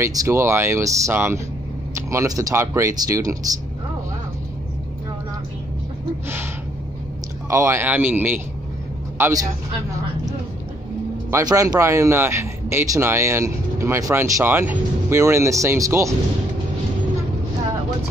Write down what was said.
School. I was one of the top grade students. Oh, wow. No, not me. Oh, I mean me. I was. Yeah, I'm not. My friend Brian H. and I and my friend Sean, we were in the same school. What